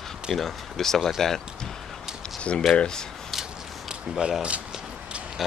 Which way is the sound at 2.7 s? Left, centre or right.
Centre.